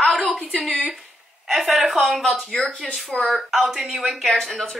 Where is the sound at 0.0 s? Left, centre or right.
Centre.